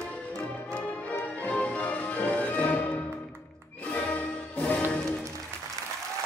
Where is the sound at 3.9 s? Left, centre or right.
Centre.